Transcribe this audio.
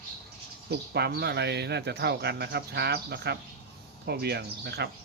ลูกปั๊มอะไรน่าจะเท่ากันนะครับชาร์ปนะครับ ข้อเวียงนะครับ